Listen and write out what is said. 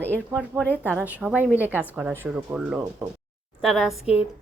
এরপর পরে তারা সবাই মিলে কাজ করা শুরু করলো। তারা আজকে